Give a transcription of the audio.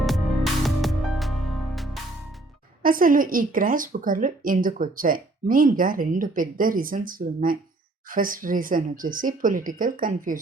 అసలు ఈ క్రాష్ పుకార్లు ఎందుకు వచ్చాయి? మెయిన్గా రెండు పెద్ద రీజన్స్ ఉన్నాయి. ఫస్ట్ రీజన్ వచ్చేసి పొలిటికల్ కన్ఫ్యూజన్.